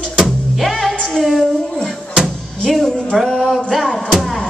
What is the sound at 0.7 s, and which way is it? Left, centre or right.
Music, centre.